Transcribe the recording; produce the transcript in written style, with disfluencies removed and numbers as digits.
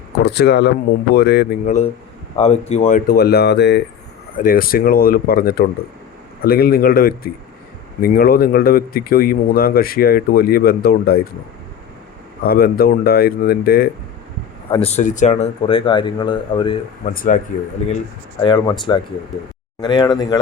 കുറച്ചു കാലം മുമ്പ് വരെ നിങ്ങൾ ആ വ്യക്തിയുമായിട്ട് വല്ലാതെ രഹസ്യങ്ങൾ മുതൽ പറഞ്ഞിട്ടുണ്ട്. അല്ലെങ്കിൽ നിങ്ങളുടെ വ്യക്തി, നിങ്ങളോ നിങ്ങളുടെ വ്യക്തിക്കോ ഈ മൂന്നാം കക്ഷിയായിട്ട് വലിയ ബന്ധമുണ്ടായിരുന്നു. ആ ബന്ധമുണ്ടായിരുന്നതിന്റെ അനുസരിച്ചാണ് കുറേ കാര്യങ്ങൾ അവർ മനസ്സിലാക്കിയത്, അല്ലെങ്കിൽ അയാൾ മനസ്സിലാക്കിയത്. അങ്ങനെയാണ് നിങ്ങളെ.